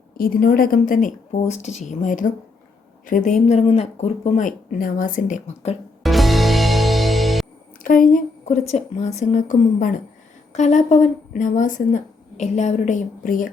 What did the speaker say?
ഇതിനോടകം തന്നെ പോസ്റ്റ് ചെയ്യുമായിരുന്നു. ഹൃദയം നുറുങ്ങുന്ന കുറിപ്പുമായി നവാസിന്റെ മക്കൾ. കഴിഞ്ഞ കുറച്ച് മാസങ്ങൾക്ക് മുമ്പാണ് കലാഭവൻ നവാസ് എന്ന എല്ലാവരുടെയും പ്രിയ